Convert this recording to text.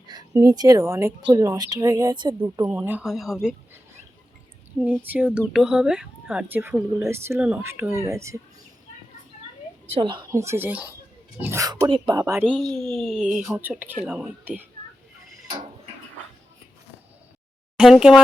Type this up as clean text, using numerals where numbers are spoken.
নিচেরও অনেক ফুল নষ্ট হয়ে গেছে, দুটো মনে হয় হবে, নিচেও দুটো হবে। আর যে ফুলগুলো এসেছিলো নষ্ট হয়ে গেছে। চলো নিচে যাই। ওরে বাবারে, হোঁচট খেলাম ওইতে। হেনকে।